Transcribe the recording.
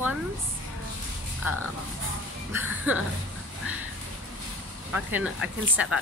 Ones. I can set that.